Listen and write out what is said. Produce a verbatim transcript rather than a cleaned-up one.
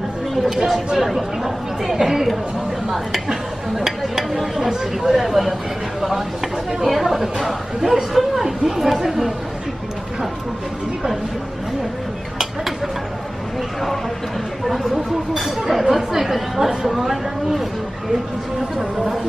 その間に。